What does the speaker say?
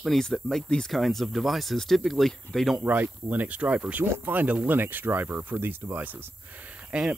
Companies that make these kinds of devices, typically they don't write Linux drivers. You won't find a Linux driver for these devices. And